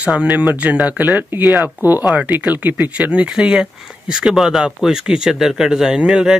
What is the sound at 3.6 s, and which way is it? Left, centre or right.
Speech, centre.